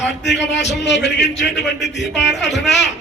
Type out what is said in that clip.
కార్తీక మాసంలో వెలిగించేటువంటి దీపారాధన.